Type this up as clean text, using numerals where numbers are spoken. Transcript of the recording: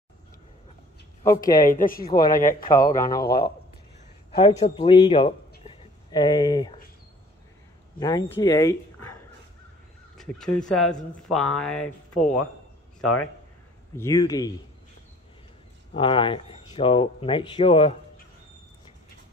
Okay, this is what I get called on a lot. How to bleed up a 98 to 2005, 4, sorry, UD. Alright, so make sure.